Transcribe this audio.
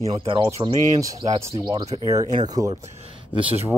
You know what that Ultra means? That's the water to air intercooler. This is